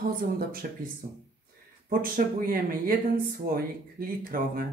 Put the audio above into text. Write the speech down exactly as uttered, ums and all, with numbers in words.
Przechodzę do przepisu. Potrzebujemy jeden słoik litrowy.